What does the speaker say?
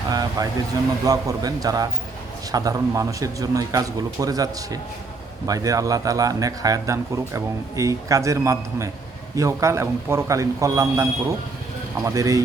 ভাইদের জন্য দোয়া করবেন যারা সাধারণ মানুষের জন্য এই কাজগুলো করে যাচ্ছে। ভাইদের আল্লাহ তাআলা নেক হায়াত দান করুক এবং এই কাজের মাধ্যমে ইহকাল এবং পরকালীন কল্যাণ দান করুক। আমাদের এই।